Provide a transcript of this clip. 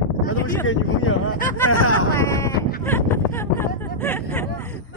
买东西给女朋友啊。